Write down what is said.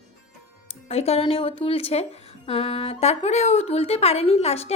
ওই কারণে ও তুলছে। তারপরে ও তুলতে পারেনি, লাস্টে।